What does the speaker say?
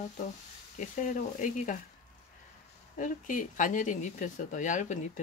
또 이렇게 새로 애기가 이렇게 가녀린 잎에서도 얇은 잎에서.